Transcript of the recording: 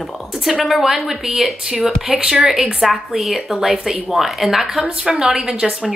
So tip number one would be to picture exactly the life that you want. And that comes from not even just when